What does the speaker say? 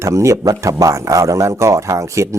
ทำเนียบรัฐบาลเอาดังนั้นก็ทางเขต